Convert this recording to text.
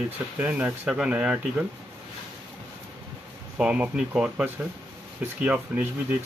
देख सकते हैं नेक्सा का नया आर्टिकल, फॉर्म अपनी कॉर्पस है। इसकी आप फिनिश भी देख।